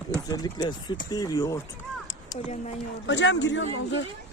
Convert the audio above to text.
Özellikle süt değil, yoğurt. Hocam ben yoğurdum. Hocam giriyorum oldu.